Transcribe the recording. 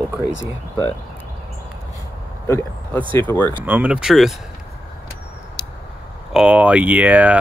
Crazy, but okay, let's see if it works. Moment of truth. Oh yeah.